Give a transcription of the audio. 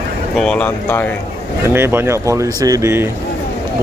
Bawah lantai. Ini banyak polisi di.